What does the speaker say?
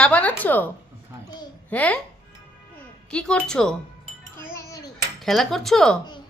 চা বানাচ্ছ? হ্যাঁ, কি করছো? খেলা করছো?